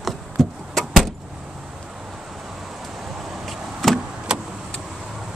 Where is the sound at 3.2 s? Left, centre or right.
Centre.